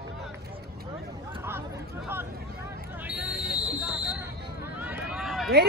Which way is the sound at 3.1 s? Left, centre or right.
Centre.